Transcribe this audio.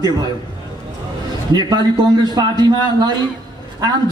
भयो। नेपाली कङ्ग्रेस पार्टीमा आम।